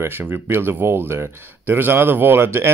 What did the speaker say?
We build a wall there. There is another wall at the end.